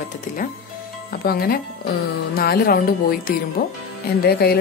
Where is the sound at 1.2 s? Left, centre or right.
Left.